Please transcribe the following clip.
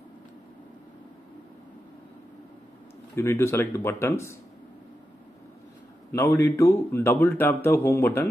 You need to select buttons. Now you need to double tap the home button.